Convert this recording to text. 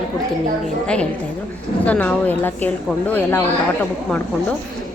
ಕೊಡ್ತೀನಿ ನಿಮಗೆ ಅಂತ ಹೇಳ್ತಾಯಿದ್ರು. ಸೊ ನಾವು ಎಲ್ಲ ಕೇಳಿಕೊಂಡು ಎಲ್ಲ ಒಂದು ಆಟೋ ಬುಕ್ ಮಾಡಿಕೊಂಡು.